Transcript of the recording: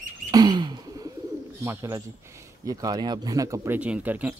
माशाल्लाह जी ये खा रहे हैं। अब मैं ना कपड़े चेंज करके।